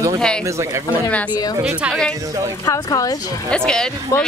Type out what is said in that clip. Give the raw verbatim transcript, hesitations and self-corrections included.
The only problem is like everyone. You're tired. How was college? It's good. What